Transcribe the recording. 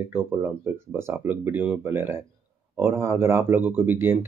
Top Olympics. बस आप लोग वीडियो में बने रहें। और हाँ, अगर आप लोगों को भी गेम।